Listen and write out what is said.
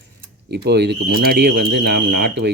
இப்போது இதுக்கு முன்னாடியே வந்து நாம் நாட்டு